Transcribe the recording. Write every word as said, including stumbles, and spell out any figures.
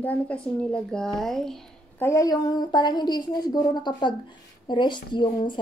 Dami kasi nilagay. Kaya yung parang hindi na siguro nakapag-rest yung